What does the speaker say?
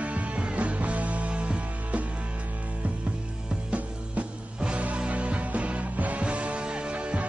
(no speech)